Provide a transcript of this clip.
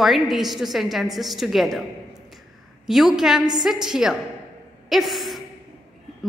Join these two sentences together. You can sit here if.